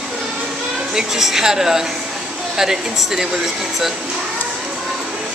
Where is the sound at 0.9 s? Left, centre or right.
Centre.